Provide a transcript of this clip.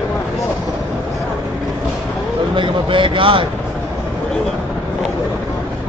Doesn't make him a bad guy.